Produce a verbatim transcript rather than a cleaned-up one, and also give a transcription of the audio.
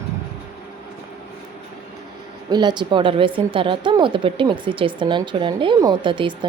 ఇలాచి powder వేసిన తర్వాత మూత పెట్టి మిక్సీ చేస్తున్నాను చూడండి. మూత తీస్తున్నాను.